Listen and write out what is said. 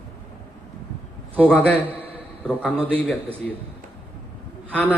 Sok age, rokkan no degibe atte siyen. Han